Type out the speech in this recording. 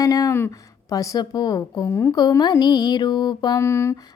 పసుపు కుంకుమ నీ రూపం.